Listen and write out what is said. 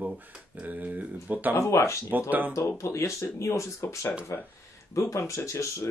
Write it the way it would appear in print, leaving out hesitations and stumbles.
Bo tam. A właśnie, to jeszcze mimo wszystko przerwę. Był pan przecież